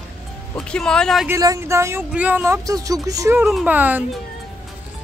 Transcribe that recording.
Bakayım hala gelen giden yok. Rüya, ne yapacağız? Çok üşüyorum ben.